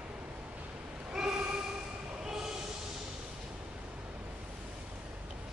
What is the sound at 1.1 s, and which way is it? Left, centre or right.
Train, centre.